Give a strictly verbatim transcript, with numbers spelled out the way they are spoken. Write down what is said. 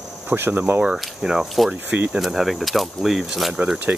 Pushing the mower, you know, forty feet and then having to dump leaves, and I'd rather take